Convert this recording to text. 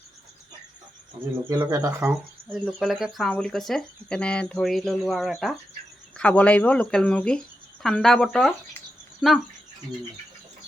আজি লোকেলকে এটা খাওঁ। আজি লোকেলকে খাওঁ বুলি কৈছে, সেইকাৰণে ধৰি ল'লোঁ আৰু এটা খাব লাগিব লোকেল মুৰ্গী। ঠাণ্ডা বতৰ ন।